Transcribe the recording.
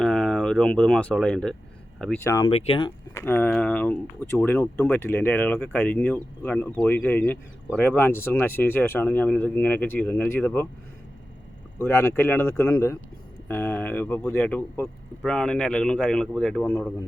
ഒരു 9 മാസത്തോളമായിട്ടുണ്ട്. അപ്പോൾ ഈ ചാമ്പയ്ക്ക ചൂടിന് ഒട്ടും പറ്റില്ല. അതിന്റെ ഇലകളൊക്കെ കരിഞ്ഞു പോയി കഴിഞ്ഞ് കുറേ ബ്രാഞ്ചസൊക്കെ നശിച്ചതിന് ശേഷമാണ് ഞാൻ ഇത് ഇങ്ങനെയൊക്കെ ചെയ്തത്. ഇങ്ങനെ ചെയ്തപ്പോൾ ഒരു അനക്കമില്ലാണ്ട് നിൽക്കുന്നുണ്ട്. ഇപ്പോൾ പുതിയതായിട്ട് ഇപ്പോഴാണ് ഇതിന്റെ ഇലകളും കാര്യങ്ങളൊക്കെ പുതിയതായിട്ട് വന്നു തുടങ്ങുന്നത്.